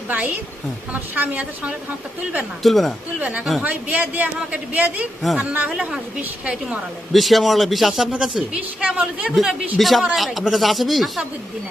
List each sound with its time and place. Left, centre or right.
0.1 s a man's voice: right
2.6 s speech: centre
3.2 s a woman's voice: right
5.2 s speech: centre
6.1 s a woman's voice: centre
7.1 s speech: centre
8.2 s a woman's voice: centre
9.3 s a woman's voice: centre